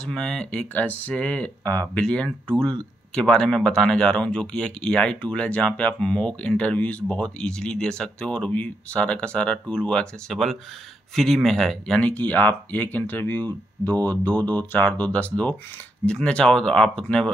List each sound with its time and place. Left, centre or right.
0.0 s speech: centre
10.2 s speech: centre
12.0 s speech: left